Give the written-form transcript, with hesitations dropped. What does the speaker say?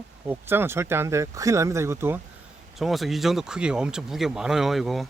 옥장은 절대 안 돼. 큰일 납니다. 이것도 정어서 이 정도 크기 엄청 무게 많아요 이거.